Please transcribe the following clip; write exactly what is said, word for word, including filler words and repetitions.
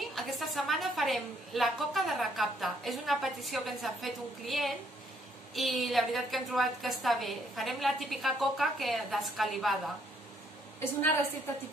Aquesta setmana farem la coca de recapte. És una petició que ens ha fet un client i la veritat que hem trobat que està bé. Farem la típica coca que d'escalivada. És una recepta típica.